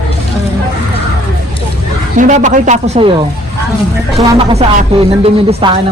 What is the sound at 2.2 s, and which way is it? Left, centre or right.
Speech, centre.